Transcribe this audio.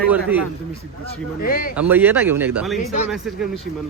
वरती. तुम्ही श्रीमन. हा, मग ये ना घेऊन एकदा. मला इंस्टाला मेसेज कर, मी श्रीमन.